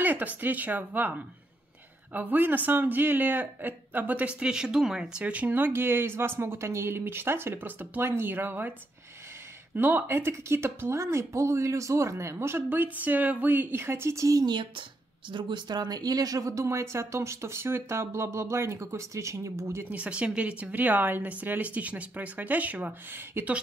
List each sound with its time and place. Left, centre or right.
0.0 s speech: right
9.8 s speech: right
15.5 s speech: right
19.6 s speech: right
19.9 s speech: centre